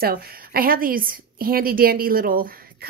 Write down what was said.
So I have these handy dandy little